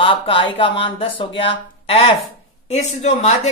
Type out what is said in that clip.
आपका आई का मान 10 हो गया। एफ इस जो माध्य।